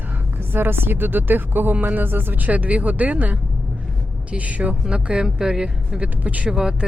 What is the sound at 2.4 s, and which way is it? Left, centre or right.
Speech, right.